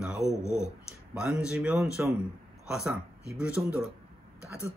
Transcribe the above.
나오고 만지면 좀 화상 입을 정도로 따뜻.